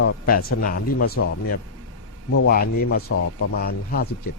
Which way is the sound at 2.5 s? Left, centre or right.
Left.